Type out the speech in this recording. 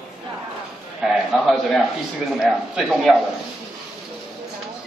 哎，然后还有怎么样？第四个是怎么样？最重要的。